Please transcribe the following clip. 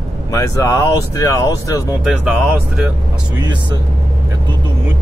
Mas a Áustria, as montanhas da Áustria, a Suíça, é tudo muito